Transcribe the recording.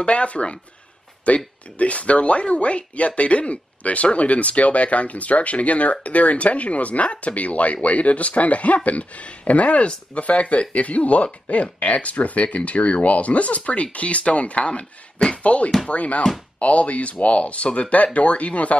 The bathroom, they're lighter weight, yet they certainly didn't scale back on construction. Again, their intention was not to be lightweight. It just kind of happened. And that is the fact that if you look, they have extra thick interior walls. And this is pretty Keystone common. They fully frame out all these walls so that that door, even without